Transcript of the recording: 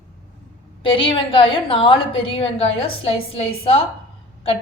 பெரிய வெங்காயம் 4 பெரிய வெங்காயம் ஸ்லைஸ் ஸ்லைஸாக கட்.